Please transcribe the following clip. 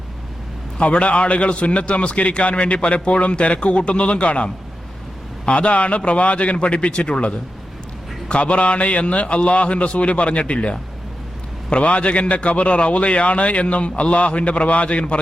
അവിടെ ആളുകൾ സുന്നത്ത് നമസ്കരിക്കാൻ വേണ്ടി പലപ്പോഴും തിരക്ക് കൂട്ടുന്നതും കാണാം. അതാണ് പ്രവാചകൻ പഠിപ്പിച്ചിട്ടുള്ളത്. ഖബറാണ് എന്ന് അള്ളാഹുവിൻ റസൂല് പറഞ്ഞിട്ടില്ല. പ്രവാചകന്റെ ഖബർ റൗളയാണ് എന്നും അള്ളാഹുവിന്റെ പ്രവാചകൻ